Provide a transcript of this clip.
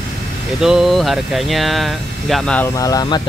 Itu harganya nggak mahal-mahal amat.